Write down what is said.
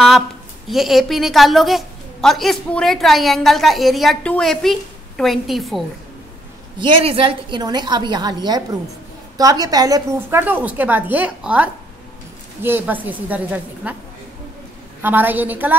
आप ये AP निकाल लोगे और इस पूरे ट्राइंगल का एरिया 2AP 24। ये रिजल्ट इन्होंने अब यहाँ लिया है प्रूफ। तो आप ये पहले प्रूफ कर दो, उसके बाद ये और ये, बस ये सीधा रिजल्ट लिखना है हमारा। ये निकला।